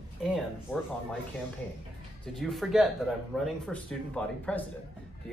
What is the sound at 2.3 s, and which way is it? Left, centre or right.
Speech, centre.